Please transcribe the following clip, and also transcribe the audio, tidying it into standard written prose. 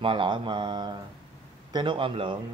Mà loại mà cái nút âm lượng.